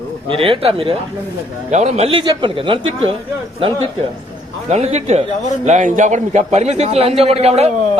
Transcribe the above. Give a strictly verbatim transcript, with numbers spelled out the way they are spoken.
మీరు ఏంట్రా మీరు ఎవరు మళ్ళీ చెప్పండి కదా, నన్ను తిట్టు, నన్ను తిట్టు, నన్ను తిట్టు. లంజా కూడా మీకు పర్మిషన్ ఇచ్చి లంజా కొడుకు ఎవడు?